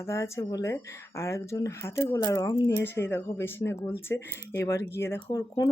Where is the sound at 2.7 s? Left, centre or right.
Left.